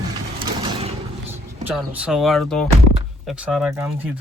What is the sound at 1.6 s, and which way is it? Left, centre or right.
Speech, centre.